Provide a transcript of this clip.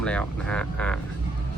แล้วนะฮะ